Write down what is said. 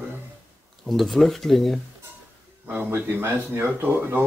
Aan de vluchtelingen. Maar je moet die mensen niet uit.